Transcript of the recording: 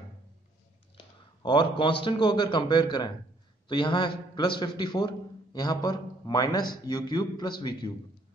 और कांस्टेंट को अगर कंपेयर करें तो यहाँ है +54, यहाँ पर minus u cube plus v cube।